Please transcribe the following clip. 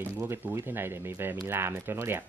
Mình mua cái túi thế này để mình về mình làm cho nó đẹp.